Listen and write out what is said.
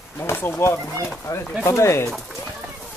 ما هو صوار. طبيعي.